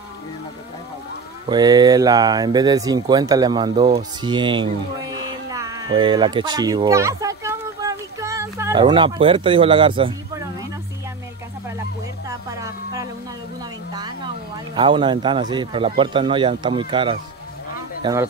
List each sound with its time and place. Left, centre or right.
1.5 s speech: centre
12.3 s music: centre
13.9 s a sound: centre
14.8 s speech: centre